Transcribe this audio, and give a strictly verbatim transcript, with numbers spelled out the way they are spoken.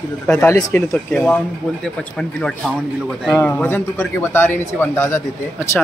पैंतालीस किलो तक के। वहाँ बोलते पचपन किलो अट्ठावन किलो बताएंगे, हाँ। वजन तो करके बता रहे नहीं, सिर्फ अंदाजा देते। अच्छा।